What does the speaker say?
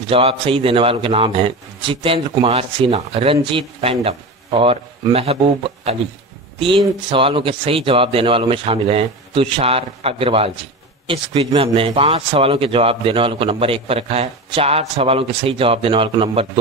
जवाब सही देने वालों के नाम हैं जितेंद्र कुमार सिन्हा, रंजीत पेंडम और महबूब अली। 3 सवालों के सही जवाब देने वालों में शामिल हैं तुषार अग्रवाल जी। इस क्विज में हमने 5 सवालों के जवाब देने वालों को नंबर 1 पर रखा है, 4 सवालों के सही जवाब देने वालों को नंबर